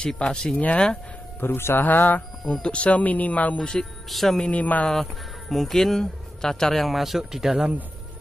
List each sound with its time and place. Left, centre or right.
0.0 s speech: centre
1.4 s speech: left
2.4 s speech: left
4.1 s speech: centre
4.5 s speech: left
4.8 s speech: centre